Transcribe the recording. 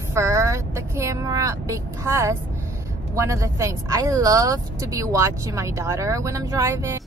Prefer the camera because one of the things I love to be watching my daughter when I'm driving.